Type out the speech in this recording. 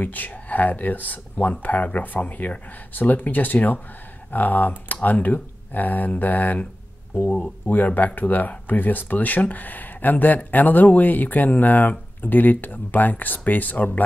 Which had is one paragraph from here. So let me just undo, and then we are back to the previous position. And then another way you can delete blank space or blank.